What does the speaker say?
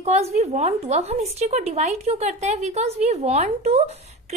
Because we want to. अब हम history को डिवाइड क्यों करते हैं? Because we want to.